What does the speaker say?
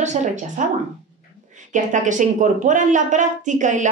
Se rechazaban, que hasta que se incorpora en la práctica, en la